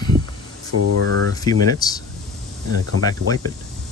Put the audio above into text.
For a few minutes and come back to wipe it.